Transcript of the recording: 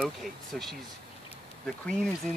Locate. So the queen is in.